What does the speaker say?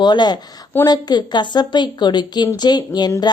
போல உனக்கு கசப்பை கொடுக்கின்றேன் என்றார்.